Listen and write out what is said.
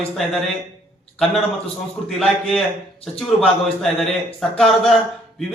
ಇದ್ದಾರೆ. ಕನ್ನಡ ಮತ್ತು ಸಂಸ್ಕೃತಿ ಇಲಾಖೆಯ ಸಚಿವರು ಭಾಗವಹಿಸ್ತಾ ಇದ್ದಾರೆ. ಸರ್ಕಾರದ ವಿವಿಧ.